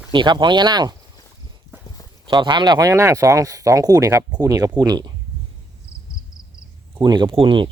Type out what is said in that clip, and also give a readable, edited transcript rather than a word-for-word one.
นี่ครับของยานาง สอบถามแล้วของยานางสองคู่นี่ครับ คู่นี้กับคู่นี้ คู่นี้กับคู่นี้